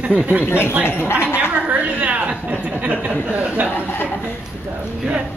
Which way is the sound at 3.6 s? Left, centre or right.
Left.